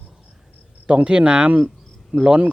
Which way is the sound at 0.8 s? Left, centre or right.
Right.